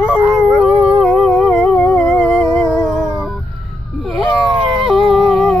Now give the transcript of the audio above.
Yeah.